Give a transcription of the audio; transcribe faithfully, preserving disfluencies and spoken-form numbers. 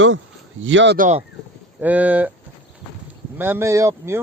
Ya da e, meme yapmıyor.